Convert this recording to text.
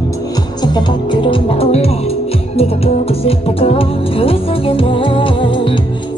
잠깐 밖으로 나올래. 네가 보고 싶다고. 거울 속에 난.